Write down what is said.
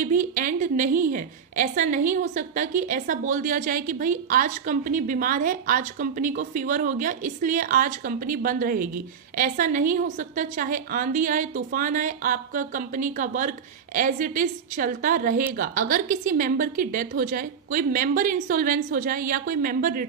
भी एंड नहीं है। ऐसा नहीं हो सकता कि ऐसा बोल दिया जाए कि भाई आज कंपनी बीमार है, आज कंपनी को फीवर हो गया, इसलिए आज कंपनी बंद रहेगी। ऐसा नहीं हो सकता। चाहे आंधी आए, तूफान आए, आपका कंपनी का work as it is चलता रहेगा। अगर किसी मेंबर की डेथ हो जाए, कोई मेंबर इंसॉल्वेंस हो जाए या कोई मेंबर